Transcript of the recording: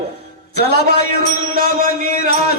चला बाई वृंदावनी.